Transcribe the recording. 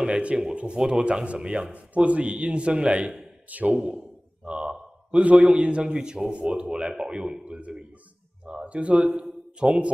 来见我，说佛陀长什么样子，或是以音声来求我啊，不是说用音声去求佛陀来保佑你，不是这个意思啊，就是说从佛。